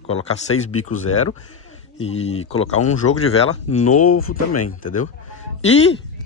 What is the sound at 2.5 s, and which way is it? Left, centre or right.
Speech, left.